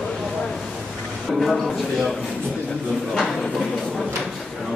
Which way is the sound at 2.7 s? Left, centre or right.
Centre.